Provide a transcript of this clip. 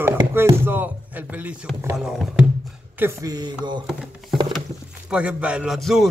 Allora, questo è il bellissimo Malò, che figo. Poi che bello, azzurro.